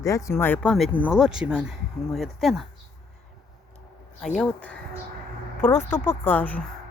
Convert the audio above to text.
Він має пам'ять, він молодший мене, він моя дитина. А я от просто покажу.